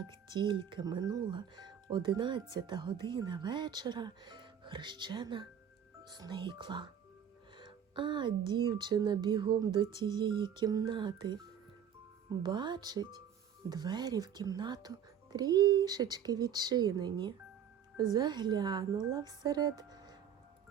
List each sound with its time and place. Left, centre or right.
0.0 s speech: centre